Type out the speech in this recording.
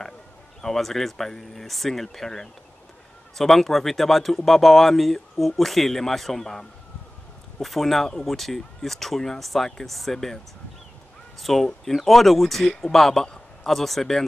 I was raised by a single parent. So bangiprofita bathi ubaba wami uhleli emahlombe ami, ufuna ukuthi isithunywa sakhe sisebenze. So in order ukuthi ubaba azosebenza.